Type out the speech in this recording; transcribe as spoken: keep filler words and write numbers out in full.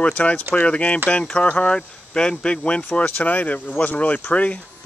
With tonight's player of the game, Ben Carhart. Ben, big win for us tonight. It wasn't really pretty,